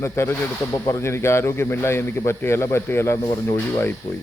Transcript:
തെരഞ്ഞെടുത്തപ്പോൾ പറഞ്ഞ് എനിക്ക് ആരോഗ്യമില്ല, എനിക്ക് പറ്റുകയില്ല പറ്റുകയില്ല എന്ന് പറഞ്ഞ് ഒഴിവായിപ്പോയി.